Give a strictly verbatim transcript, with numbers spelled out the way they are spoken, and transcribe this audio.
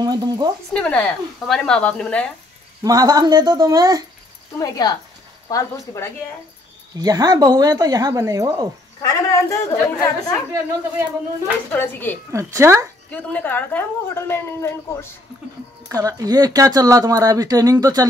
मैं तुमको किसने बनाया? हमारे माँ बाप ने बनाया। माँ बाप ने तो तुम्हें तुम्हें क्या पाल पोस के बड़ा किया है। यहाँ बहू है तो यहाँ बने हो। खाना बनाना तो घर में आता था, थोड़ा सीखे। अच्छा क्यों तुमने करा रखा है हमको hotel management course? करा, ये क्या चल रहा तुम्हारा अभी? ट्रेनिंग तो चल।